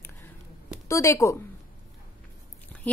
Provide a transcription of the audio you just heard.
तो देखो।